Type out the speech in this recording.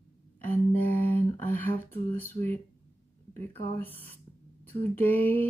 And then I have to lose weight because today.